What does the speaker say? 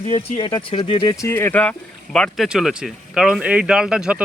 দিয়েছি, এটা ছেড়ে দিয়ে দিয়েছি, এটা বাড়তে চলেছে, কারণ এই ডালটা যত